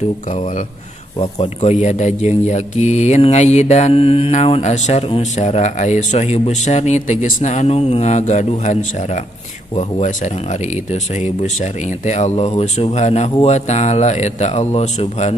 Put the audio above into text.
Kawal. Wa qad qayyada jeung yakin ngayidan naon asyar'u syara ay sahibu syar'i tegasna anu ngagaduhan syara. Wa huwa sareng ari itu sahibu syar'i teh Allahu subhanahu wa ta'ala eta Allah subhanahu.